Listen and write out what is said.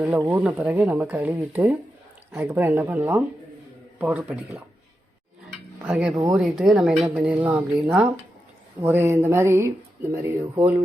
நல்லா ஊறின பிறகு நம்ம கழுவிட்டு அதுக்கப்புறம் என்ன பண்ணலாம், பவுடர் பண்ணிக்கலாம். பாருங்கள், இப்போ ஊறிட்டு நம்ம என்ன பண்ணிடலாம் அப்படின்னா, ஒரு இந்த மாதிரி ஹோல்.